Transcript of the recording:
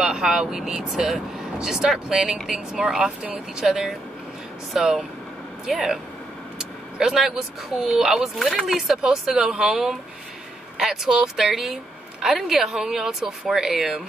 About how we need to just start planning things more often with each other. So yeah, girls night was cool. I was literally supposed to go home at 12:30. I didn't get home, y'all, till 4 a.m.